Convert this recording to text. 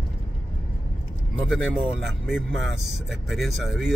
No tenemos las mismas experiencias de vida.